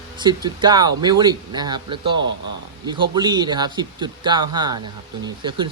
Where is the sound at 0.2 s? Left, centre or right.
Centre.